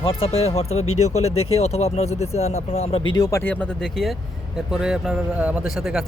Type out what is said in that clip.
হোয়াটসঅ্যাপে ভিডিও কলে দেখে, অথবা আপনারা যদি চান আপনারা আমরা ভিডিও পাঠিয়ে আপনাদের দেখিয়ে এরপরে আপনারা আমাদের সাথে গাছ।